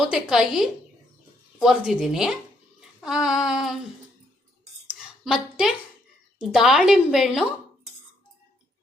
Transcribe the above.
ಸೌತೆಕಾಯಿ ಹುರ್ದಿದ್ದೀನಿ. ಮತ್ತು ದಾಳಿಂಬೆಹಣ್ಣು.